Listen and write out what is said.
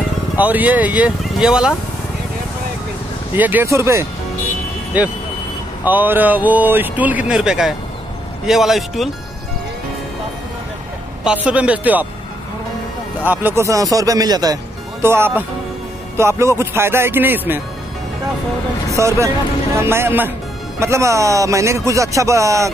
और ये वाला ये 150 रुपये। और वो स्टूल कितने रुपए का है? ये वाला स्टूल 500 रुपये में बेचते हो आप? तो आप लोग को 100 रुपये मिल जाता है। तो आप लोग को कुछ फायदा है कि नहीं इसमें? 100 रुपये मतलब महीने का कुछ अच्छा।